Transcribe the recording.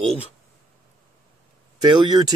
Failure to